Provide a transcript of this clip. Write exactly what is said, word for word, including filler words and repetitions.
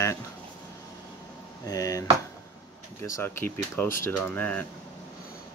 And I guess I'll keep you posted on that.